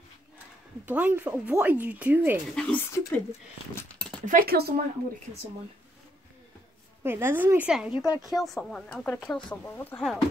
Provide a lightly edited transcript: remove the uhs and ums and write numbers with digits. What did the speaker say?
Blind for what are you doing? I'm stupid. If I kill someone, I'm gonna kill someone. Wait, that doesn't make sense. If you're gonna kill someone, I'm gonna kill someone. What the hell?